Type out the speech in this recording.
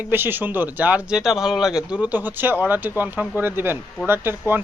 বেশি সুন্দর। যার যেটা ভালো লাগে দ্রুত হচ্ছে অর্ডারটি কনফার্ম করে দিবেন। প্রোডাক্টের।